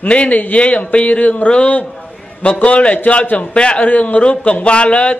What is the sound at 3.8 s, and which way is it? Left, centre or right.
A man's voice, left.